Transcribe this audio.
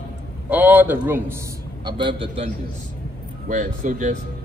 All the rooms above the dungeons were soldiers.